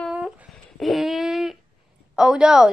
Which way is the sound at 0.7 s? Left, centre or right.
Centre.